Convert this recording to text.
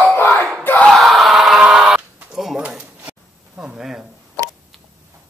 Oh my God! Oh my. Oh man.